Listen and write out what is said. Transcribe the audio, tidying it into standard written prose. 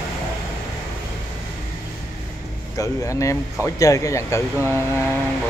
Cự anh em khỏi chơi cái dàn cự.